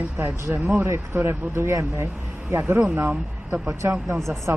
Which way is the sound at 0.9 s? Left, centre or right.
Right.